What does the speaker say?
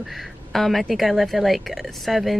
I think I left at like 7.